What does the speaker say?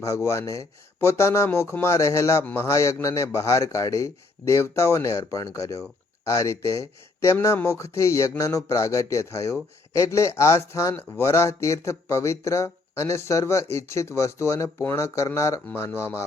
ભગવાને પોતાના મુખમાં રહેલા મહાયજ્ઞને બહાર કાઢી દેવતાઓને અર્પણ કર્યો. આ રીતે તેમના મુખથી યજ્ઞનું પ્રાગટ્ય થયું, એટલે આ સ્થાન વરાહ તીર્થ પવિત્ર અને સર્વ ઈચ્છિત વસ્તુઓને પૂર્ણ કરનાર માનવામાં.